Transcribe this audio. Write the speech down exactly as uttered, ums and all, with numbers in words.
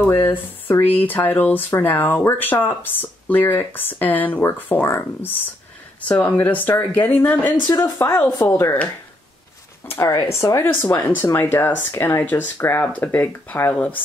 With three titles for now: workshops, lyrics, and work forms. So I'm gonna start getting them into the file folder. All right, so I just went into my desk and I just grabbed a big pile of